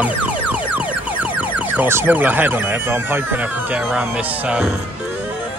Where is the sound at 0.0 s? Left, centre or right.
Centre.